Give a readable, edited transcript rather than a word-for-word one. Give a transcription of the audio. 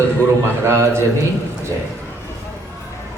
સદગુરુ મહારાજની જય.